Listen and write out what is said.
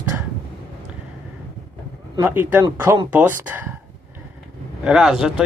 No i ten kompost, raz, że to